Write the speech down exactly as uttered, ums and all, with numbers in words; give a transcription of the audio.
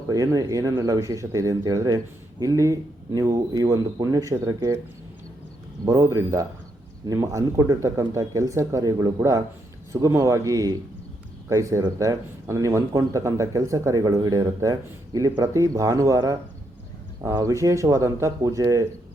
ಏನು ಏನೇನೆಲ್ಲ ವಿಶೇಷತೆ ಇದೆ ಅಂತ ಹೇಳಿದ್ರೆ, ಇಲ್ಲಿ ನೀವು ಈ ಒಂದು ಪುಣ್ಯಕ್ಷೇತ್ರಕ್ಕೆ ಬರೋದ್ರಿಂದ ನಿಮ್ಮ ಅಂದ್ಕೊಂಡಿರ್ತಕ್ಕಂಥ ಕೆಲಸ ಕಾರ್ಯಗಳು ಕೂಡ ಸುಗಮವಾಗಿ ಕೈ ಸೇರುತ್ತೆ. ಅಂದರೆ ನೀವು ಅಂದ್ಕೊಳ್ತಕ್ಕಂಥ ಕೆಲಸ ಕಾರ್ಯಗಳು ಈಡೇರುತ್ತೆ. ಇಲ್ಲಿ ಪ್ರತಿ ಭಾನುವಾರ ವಿಶೇಷವಾದಂಥ ಪೂಜೆ.